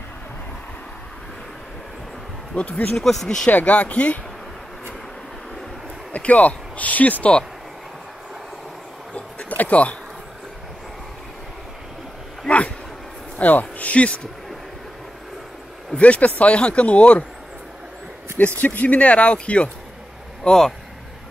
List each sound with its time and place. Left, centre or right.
2.5 s speech: left
2.9 s speech: centre
3.4 s speech: left
6.1 s speech: left
9.1 s a sound: left
12.4 s a sound: left
13.4 s speech: left
16.0 s speech: left
18.6 s speech: left
20.4 s speech: centre